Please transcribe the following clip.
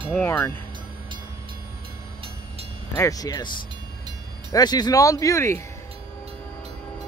Horn. There she is. There she's an old beauty.